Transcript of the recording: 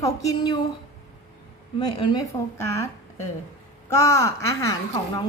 เขากินอยู่ ไม่มันไม่โฟกัส เออ ก็อาหารของน้อง